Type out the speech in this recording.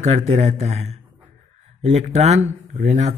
करते रहता है। इलेक्ट्रॉन।